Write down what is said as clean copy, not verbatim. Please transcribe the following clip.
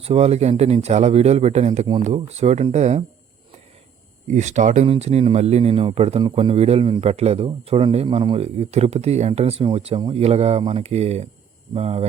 ఉత్సవాలకి అంటే నేను చాలా వీడియోలు పెట్టాను ఇంతకుముందు. సో ఏంటంటే ఈ స్టార్టింగ్ నుంచి నేను మళ్ళీ పెడుతున్న కొన్ని వీడియోలు నేను పెట్టలేదు. చూడండి, మనము తిరుపతి ఎంట్రన్స్ మేము వచ్చాము. ఇలాగా మనకి.